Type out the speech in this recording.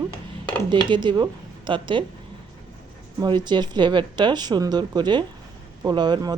ডেকে দিব, তাতে মরিচের ফ্লেভারটা সুন্দর করে পোলাওয়ের মধ্যে।